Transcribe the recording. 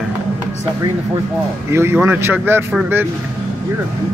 Stop breaking the fourth wall. You want to chug that for a bit? You're a